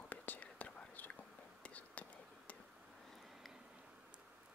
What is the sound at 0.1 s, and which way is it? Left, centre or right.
Whispering, left.